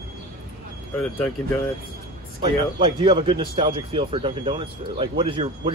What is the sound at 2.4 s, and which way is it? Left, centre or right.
Speech, centre.